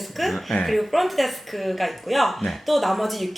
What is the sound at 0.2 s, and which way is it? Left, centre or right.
Speech, centre.